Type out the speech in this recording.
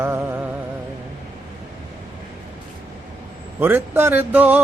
ওরে তার।